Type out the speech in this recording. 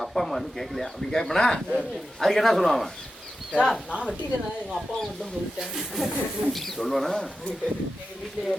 அப்பா அம்மா இன்னும் கேட்கலையா அப்படின்னு கேட்பனா? அதுக்கு என்ன சொல்லுவான் அவன்? சார், நான் வெட்டிட்டேன், எங்க அப்பா மட்டும் சொல்லிட்டேன். சொல்லுவானா? எங்க வீட்டுல.